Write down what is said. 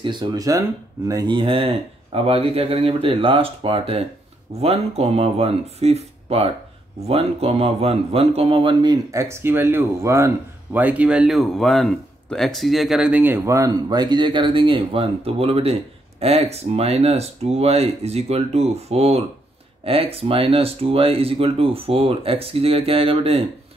इसके सॉल्यूशन नहीं है। अब आगे क्या करेंगे बेटे, लास्ट पार्ट है 1, 1, fifth part 1, 1, 1, 1 mean x की वैल्यू 1, y की वैल्यू 1, तो x की जगह क्या रख देंगे 1, y की जगह क्या रख देंगे 1। तो बोलो बेटे x minus 2y is equal to 4, x minus 2y is equal to 4, x की जगह क्या आएगा बेटे?